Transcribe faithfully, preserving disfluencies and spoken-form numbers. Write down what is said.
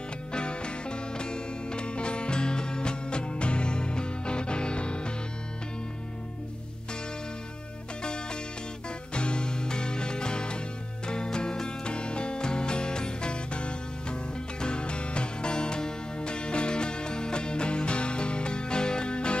(no speech)